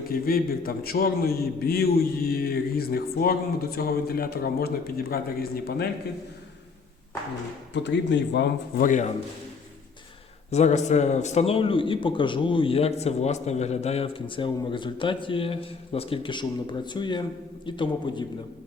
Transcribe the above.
Вибір там чорної, білої, різних форм до цього вентилятора, можна підібрати різні панельки. Потрібний вам варіант. Зараз це встановлю і покажу, як це власне виглядає в кінцевому результаті, наскільки шумно працює і тому подібне.